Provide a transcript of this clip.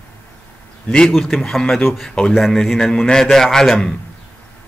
ليه قلت محمد؟ أقول لأن هنا المنادى علم.